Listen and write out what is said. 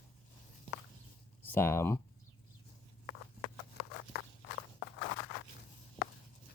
3